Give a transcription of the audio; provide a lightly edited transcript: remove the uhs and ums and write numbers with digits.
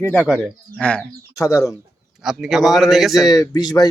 করে। হ্যাঁ। সাধারণ। আপনি কি কখনো আমার এই দেখেছেন? যে 20-22।